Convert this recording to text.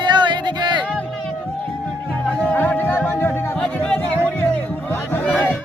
এদিকে।